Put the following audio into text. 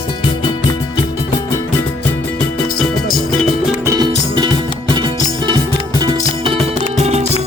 (no speech)